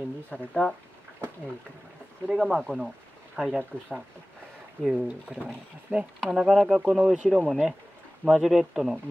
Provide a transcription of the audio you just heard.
展示された車です。それがこのハイラックスサーという車になりますね。なかなかこの後ろもね、マジョレットの